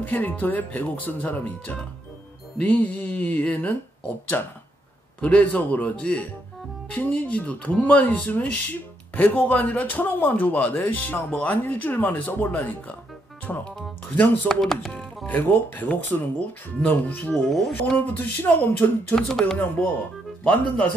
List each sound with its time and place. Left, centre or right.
0.0 s a man's voice: left
14.1 s a man's voice: left
14.5 s speech: centre
15.2 s a man's voice: left
17.3 s speech: centre
17.8 s a man's voice: left
19.1 s speech: centre
20.4 s a man's voice: left